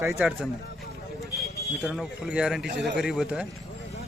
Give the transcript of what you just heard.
काहीच अडचण नाही मित्रांनो, फुल गॅरंटीचे, गरीब होतं.